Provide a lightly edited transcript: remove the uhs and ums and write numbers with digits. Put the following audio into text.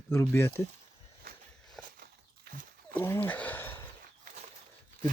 Робити.